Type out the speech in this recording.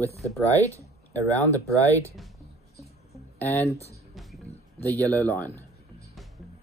With the braid, around the braid and the yellow line.